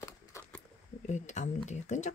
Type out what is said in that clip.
아무래도 끈적.